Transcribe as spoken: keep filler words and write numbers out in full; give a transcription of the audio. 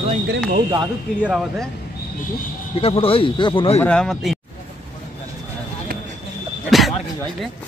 इनकरे बहुत दादू क्लियर आवत है। केकर फोटो है, केकर फोन है? हमरा मत। मार के भाई।